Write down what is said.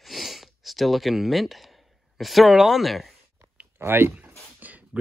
Still looking mint. Throw it on there. All right.